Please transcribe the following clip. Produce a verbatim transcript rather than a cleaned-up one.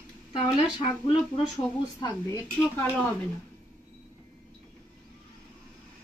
তাহলে শাকগুলো পুরো সবুজ থাকবে, একটুও কালো হবে না।